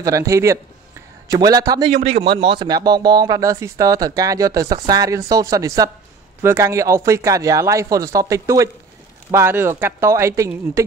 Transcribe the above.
Warranty ទៀត។ ជាមួយ laptop នេះខ្ញុំ recommend ហ្មងសម្រាប់បងបង brother sister ត្រូវការយកទៅសិក្សារៀនសូត្រសិស្សនិស្សិតធ្វើការងារ office ការិយាល័យ Photoshop តិចតួចបាទឬក៏កាត់តអីតិចបន្តិច។